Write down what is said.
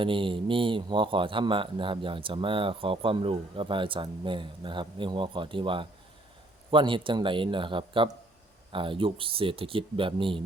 นี้มีหัวข้อธรรมะนะครับ อยากจะมาขอความรู้กับพระอาจารย์แม่นะครับ ในหัวข้อที่ว่า ควรเฮ็ดจั่งใดนะครับ กับ ยุคเศรษฐกิจแบบนี้